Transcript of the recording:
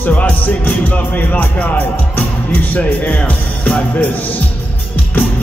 So I sing you love me like I, you say am, like this.